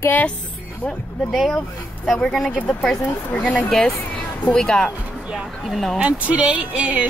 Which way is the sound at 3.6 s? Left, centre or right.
Centre.